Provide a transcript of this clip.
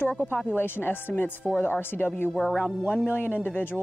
Historical population estimates for the RCW were around 1 million individuals.